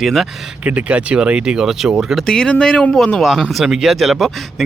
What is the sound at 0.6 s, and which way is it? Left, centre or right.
Speech, right.